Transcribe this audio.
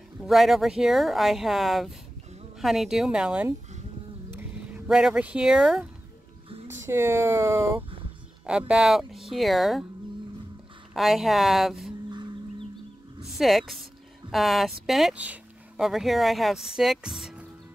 Right over here I have honeydew melon. Right over here to about here I have 6 spinach. Over here I have 6.